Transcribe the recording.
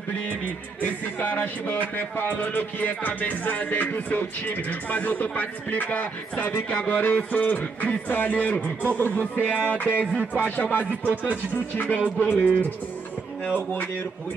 Sublime. Esse cara chegou até falando que é camisa 10 do seu time, mas eu tô pra te explicar, sabe que agora eu sou freestyleiro. Como você é a 10 e o faixa mais importante do time é o goleiro. É o goleiro, por